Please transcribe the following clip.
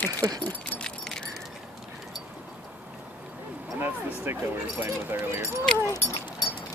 And that's the stick that we were playing with earlier.